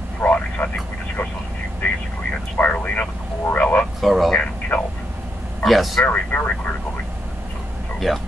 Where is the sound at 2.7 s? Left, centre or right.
Left.